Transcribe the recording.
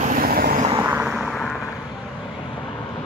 (no speech)